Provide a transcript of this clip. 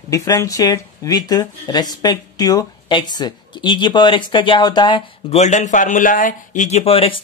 Differentiate with respect to x। E की power x का क्या होता है, गोल्डन फार्मूला है, e की पावर x।